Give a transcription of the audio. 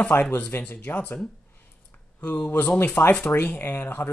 Was Vincent Janssen, who was only 5'3" and 100.